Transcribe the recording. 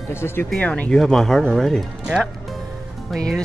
This is Dupioni. You have my heart already. Yep. We use